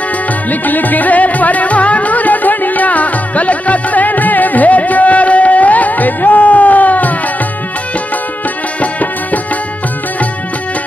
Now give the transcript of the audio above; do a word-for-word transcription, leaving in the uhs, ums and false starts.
लिख लिख रे परवानो रे धनिया कलकत्ते ने भेजो रे भेजो।